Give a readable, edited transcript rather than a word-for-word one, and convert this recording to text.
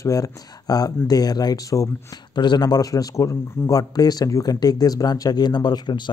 Were there, right? So that is the number of students got placed, and you can take this branch again, number of students.